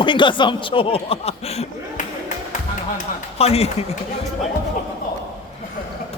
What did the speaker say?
인가 3초. 아니.